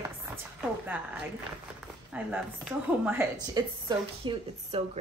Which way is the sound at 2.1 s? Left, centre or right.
Centre.